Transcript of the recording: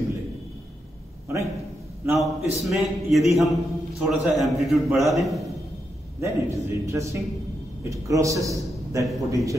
Right? Now इसमें यदि हम थोड़ा सा एम्पलीट्यूड बढ़ा दें, then it is interesting, it crosses that potential.